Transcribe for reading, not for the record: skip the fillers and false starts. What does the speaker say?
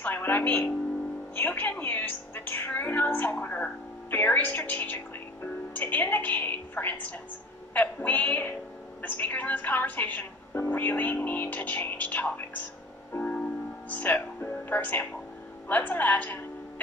Explain what I mean. You can use the true non sequitur very strategically to indicate, for instance, that we, the speakers in this conversation, really need to change topics. So, for example, let's imagine.